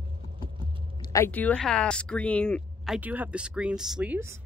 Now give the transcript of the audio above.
I do have the screen sleeves.